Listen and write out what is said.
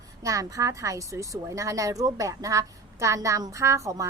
งานผ้าไทยสวยๆนะคะ ในรูปแบบนะคะ การนำผ้าขาวม้า